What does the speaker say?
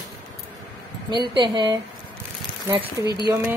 मिलते हैं next video में।